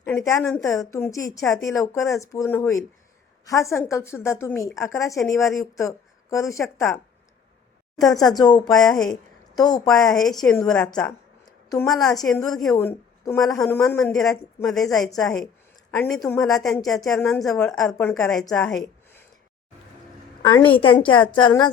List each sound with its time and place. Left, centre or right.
0.0 s a woman's voice: centre
8.2 s a woman's voice: centre
8.7 s a woman's voice: centre
9.6 s a woman's voice: centre
9.9 s a woman's voice: centre
11.4 s a sound: centre
12.2 s a woman's voice: centre
16.9 s a woman's voice: centre
17.2 s a woman's voice: centre
18.4 s a sound: centre
20.4 s a woman's voice: centre
20.7 s a woman's voice: left